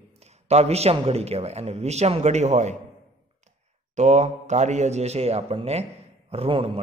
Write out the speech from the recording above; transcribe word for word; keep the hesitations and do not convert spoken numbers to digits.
તો આ વિષમ ઘડી કહેવાય. અને વિષમ ઘડી હોય તો કાર્ય જે છે એ આપણને ઋણ મળે.